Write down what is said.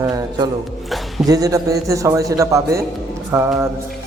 হ্যাঁ চলো, যে যেটা পেয়েছে সবাই সেটা পাবে। আর।